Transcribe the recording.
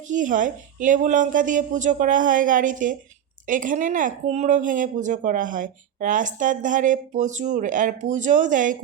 কি হয়, লেবু লঙ্কা দিয়ে পুজো করা হয় গাড়িতে। এখানে না কুমড়ো ভেঙে পুজো করা হয় রাস্তার ধারে প্রচুর, আর পুজোও দেয়।